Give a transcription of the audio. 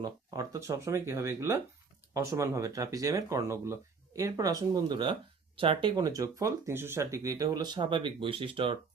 অর্থাৎ সবসময় কি হবে, এগুলো অসমান হবে ট্রাপিজিয়ামের কর্ণগুলো। এরপর আসুন বন্ধুরা, চারটি কোণের যোগফল 360 ডিগ্রি, এটা হলো স্বাভাবিক বৈশিষ্ট্য।